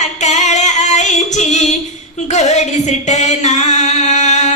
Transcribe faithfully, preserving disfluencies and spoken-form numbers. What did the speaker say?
काळ्या आईची गोडी सुटना.